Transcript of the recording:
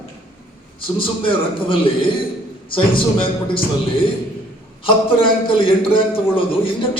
ಸುಮ್ಮನೆ ರಕ್ತದಲ್ಲಿ science ಮ್ಯಾಥಮೆಟಿಕ್ಸ್ನಲ್ಲಿ 10 ರ್ಯಾಂಕಲ್ಲಿ 8 rank ತಗೊಳ್ಳೋದು ಇಂಜೆಕ್ಷನ್.